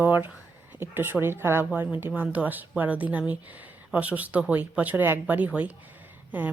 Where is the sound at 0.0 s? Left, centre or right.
Right.